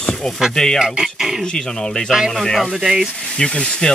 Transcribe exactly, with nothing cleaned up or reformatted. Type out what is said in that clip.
Or for a day out, she's on holidays, I'm, on, a I'm on day holidays. out. You can still